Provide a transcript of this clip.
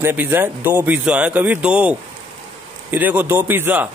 कितने पिज्जा है? दो पिज्जा है कबीर, दो। ये देखो दो पिज्जा।